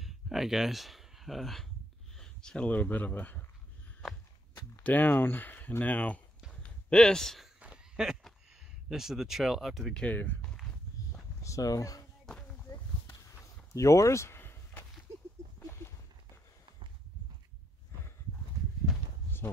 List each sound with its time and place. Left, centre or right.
0.0 s speech: centre; by 3.4 s left
4.8 s speech: left; by 7.4 s centre
7.6 s a sound: centre
8.8 s speech: centre
9.9 s speech: left
10.4 s walk: centre
11.4 s speech: left
12.6 s a sound: left
18.9 s a sound: centre